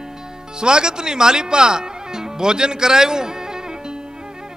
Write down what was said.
સ્વાગતની માલિપા ભોજન કરાવ્યું.